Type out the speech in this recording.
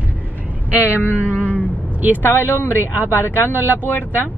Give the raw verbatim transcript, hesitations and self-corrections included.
Eh, y estaba el hombre aparcando en la puerta.